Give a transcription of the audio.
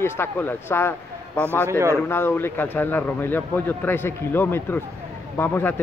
Está colapsada. Vamos a tener una doble calzada en la Romelia Pollo, 13 kilómetros. Vamos a tener